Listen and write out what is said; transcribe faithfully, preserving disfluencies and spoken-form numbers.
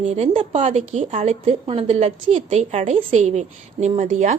நிறைந்த பாதைக்கு அழைத்து உனது லட்சியத்தை அடைய செய்வேன். நிம்மதியாக.